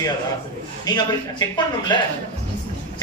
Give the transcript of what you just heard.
தெரியாதா? நீங்க அப்புறம் செக் பண்ணணும்ல.